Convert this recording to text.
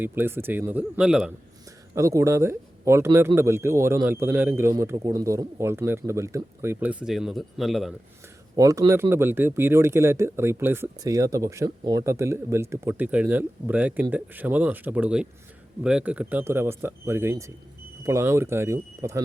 Replace ചെയ്യുന്നത് നല്ലതാണ്. അതുകൂടാതെ ഓൾട്ടർനേറ്ററിൻ്റെ ബെൽറ്റ് ഓരോ 40,000 കിലോമീറ്റർ കൂടുന്തോറും ഓൾട്ടർനേറ്ററിൻ്റെ ബെൽറ്റും റീപ്ലേസ് ചെയ്യുന്നത് നല്ലതാണ്. ഓൾട്ടർനേറ്ററിൻ്റെ ബെൽറ്റ് പീരിയോഡിക്കലായിട്ട് റീപ്ലേസ് ചെയ്യാത്ത പക്ഷം ഓട്ടത്തിൽ ബെൽറ്റ് പൊട്ടിക്കഴിഞ്ഞാൽ ബ്രേക്കിൻ്റെ ക്ഷമത നഷ്ടപ്പെടുകയും ബ്രേക്ക് കിട്ടാത്തൊരവസ്ഥ വരികയും ചെയ്യും. അപ്പോൾ ആ ഒരു കാര്യവും പ്രധാന.